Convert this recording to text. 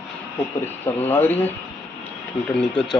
ऊपर चलने लग रही है ठंडी ठंडी।